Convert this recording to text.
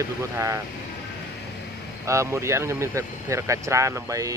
ពីព្រោះថាមួយរយៈនេះខ្ញុំមានភារកិច្ចច្រើនដើម្បី